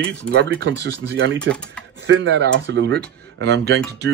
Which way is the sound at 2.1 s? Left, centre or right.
Right.